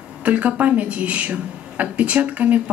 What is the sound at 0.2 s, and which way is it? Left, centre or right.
A woman's voice, right.